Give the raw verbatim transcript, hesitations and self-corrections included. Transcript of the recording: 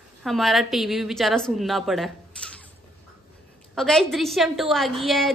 हमारा टीवी भी बेचारा सुनना पड़ा है। और गाइस दृश्यम टू आ गई है।